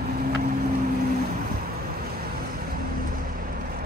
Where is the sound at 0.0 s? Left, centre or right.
Right.